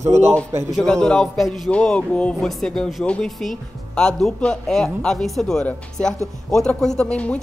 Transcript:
O jogador alvo perde o o jogador jogo. Alvo perde o jogo, ou você ganha o jogo, enfim, a dupla é a vencedora, certo? Outra coisa também muito